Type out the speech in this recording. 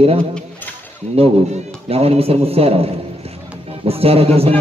No good. Nakuha ni Mr. Musero. Musero jersey.